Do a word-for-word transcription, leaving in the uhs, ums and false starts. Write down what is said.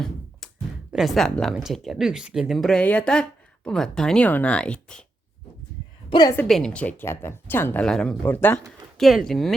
Burası ablamın çekyatı. Uykusu geldim buraya yatar. Bu battaniye ona ait. Burası benim çekyatım. Çantalarım burada. Geldim mi?